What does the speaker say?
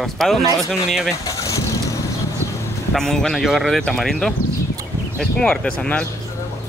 Raspado, no, es una nieve. Está muy buena, yo agarré de tamarindo. Es como artesanal.